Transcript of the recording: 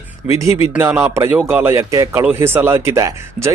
ವಿಧಿವಿಜ್ಞಾನ ಪ್ರಯೋಗಾಲಯಕ್ಕೆ ಕಳುಹಿಸಲಾಗಿದೆ.